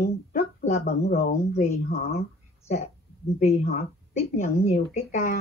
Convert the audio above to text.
Rất là bận rộn vì họ tiếp nhận nhiều cái ca.